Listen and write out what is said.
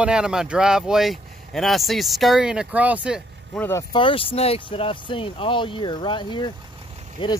Out of my driveway, and I see scurrying across it one of the first snakes that I've seen all year right here. It is.